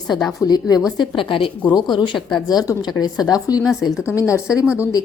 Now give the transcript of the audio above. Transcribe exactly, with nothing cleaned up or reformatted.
सदाफुली व्यवस्थित प्रकारे ग्रो करू शकता. जर तुमच्याकडे सदाफुली नसेल तर तुम्ही नर्सरीमधून.